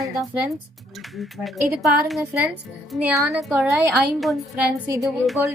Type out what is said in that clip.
தான் ஃப்ரெண்ட்ஸ். இது பாருங்க ஃப்ரெண்ட்ஸ், ஞான குழாய் ஐம்பொன் ஃப்ரெண்ட்ஸ். இதுவும்.